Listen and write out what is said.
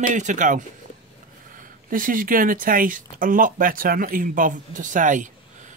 Minute to go. This is going to taste a lot better. I'm not even bothered to say.